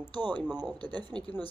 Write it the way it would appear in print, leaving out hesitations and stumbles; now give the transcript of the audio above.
To imamo ovde definitivno.